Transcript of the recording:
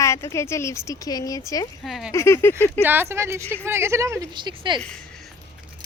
এত খেয়েছে, লিপস্টিক খেয়ে নিয়েছে। হ্যাঁ, যাওয়ার সময় লিপস্টিক পরে গেছিলাম, লিপস্টিক শেষ।